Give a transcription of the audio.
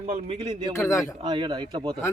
మళ్ళీ మిగిలింది ఏముంది? ఈడ ఇట్లా పోతుంది.